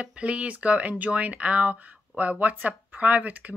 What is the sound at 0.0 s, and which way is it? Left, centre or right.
Speech, right.